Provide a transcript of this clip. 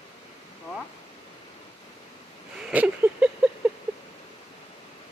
Ó.